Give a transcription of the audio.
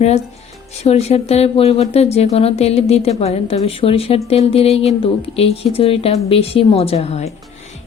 আপনারা সরিষার তেলের পরিবর্তে যে কোনো তেলই দিতে পারেন, তবে সরিষার তেল দিলেই কিন্তু এই খিচুড়িটা বেশি মজা হয়।